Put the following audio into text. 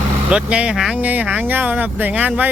รถไงหางไงหางเงานะครับได้งานไว้